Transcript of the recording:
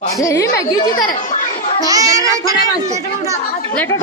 सही में गिची करे।